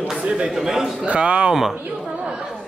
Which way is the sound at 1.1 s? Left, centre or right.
Right.